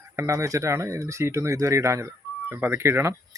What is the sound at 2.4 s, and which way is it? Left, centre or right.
Speech, right.